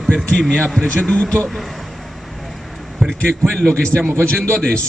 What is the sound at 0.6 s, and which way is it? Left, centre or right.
Speech, centre.